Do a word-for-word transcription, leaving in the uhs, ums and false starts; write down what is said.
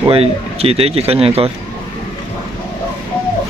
Quay chi tiết cho cả nhà coi.